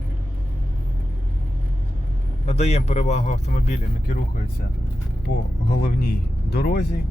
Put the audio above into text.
Надаємо перевагу автомобілям, які рухаються по головній дорозі.